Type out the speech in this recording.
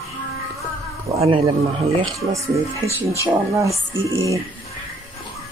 وأنا لما هيخلص ويتحشي ان شاء الله هسقيه إيه.